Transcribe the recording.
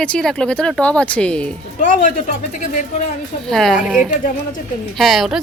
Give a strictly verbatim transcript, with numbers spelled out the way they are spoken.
পেঁচিয়ে রাখলো, ভেতরে টব আছে। টব হয়তো টবে থেকে বের করে আমি সব হ্যাঁ, আর এটা যেমন আছে তেমনি। হ্যাঁ, ওটা।